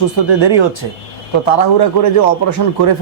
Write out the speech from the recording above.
সুস্থ হতে দেরি হচ্ছে, তো তাড়াহুড়া করে যে অপারেশন করে।